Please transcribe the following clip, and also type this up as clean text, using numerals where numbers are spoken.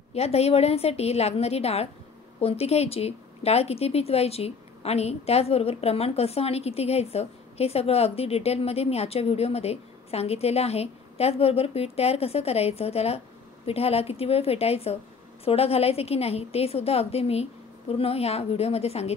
या दहीवड्यांसाठी लागणारी डाळ कोणती घ्यायची, डाळ किती भिजवायची आणि त्याचबरोबर प्रमाण कसं आणि किती घ्यायचं हे सगळं अगदी डिटेलमध्ये मी आजच्या व्हिडिओमध्ये सांगितलेलं आहे. त्याचबरोबर पीठ तयार कसं करायचं, त्याला पिठाला किती वेळ फेटायचं, सोडा घालायचं की नाही ते सुद्धा अगदी मी पूर्ण ह्या व्हिडिओमध्ये सांगितलं.